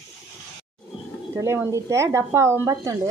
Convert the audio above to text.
ತೊಲೆ ಒಂದಿತ್ತೆ ದಪ್ಪ 9 ಉಂಡು.